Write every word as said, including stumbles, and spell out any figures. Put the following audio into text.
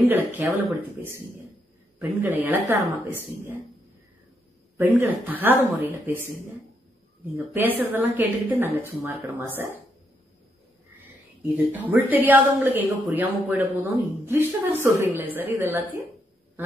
பெண்களை கேவலப்படுத்தி பேசுவீங்க, பெண்களை இளக்காரமா பேசுவீங்க, பெண்களை தகாத முறையில பேசுவீங்க. நீங்க பேசுறதெல்லாம் கேட்டுக்கிட்டு நாங்க சும்மா இருக்கணுமா சார்? இது தமிழ் தெரியாதவங்களுக்கு எங்க புரியாம போயிட போதும்னு இங்கிலீஷ்ல வேற சொல்றீங்களே சார் இது எல்லாத்தையும்.